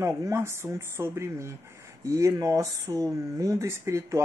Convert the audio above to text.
Algum assunto sobre mim. E nosso mundo espiritual.